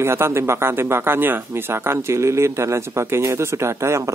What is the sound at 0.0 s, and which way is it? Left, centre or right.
Speech, right.